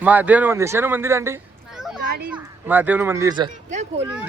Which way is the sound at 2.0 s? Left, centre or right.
Right.